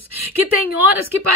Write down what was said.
Que tem horas que